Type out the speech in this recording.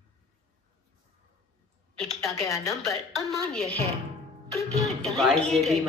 किया गया नंबर अमान्य है, कृपया डायल किए गए।